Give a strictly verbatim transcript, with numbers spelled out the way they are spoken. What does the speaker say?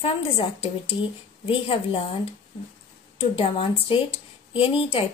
From this activity, we have learned to demonstrate any type.